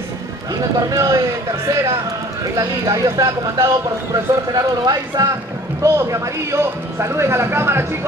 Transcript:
Y en el torneo de tercera en la liga. Ahí está comandado por su profesor Gerardo Loaiza. Todos de amarillo. Saluden a la cámara, chicos.